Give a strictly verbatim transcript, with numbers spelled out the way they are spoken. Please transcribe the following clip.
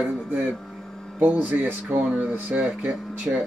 The ballsiest corner of the circuit, Church.